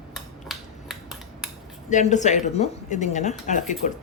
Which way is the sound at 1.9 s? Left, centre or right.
Left.